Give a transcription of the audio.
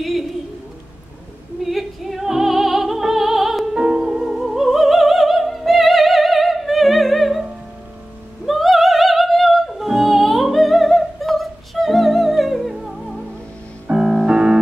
Mi chiamano Mimì, ma il mio nome è Lucia.